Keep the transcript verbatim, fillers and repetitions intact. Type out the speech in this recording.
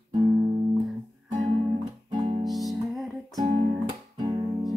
I won't shed a tear.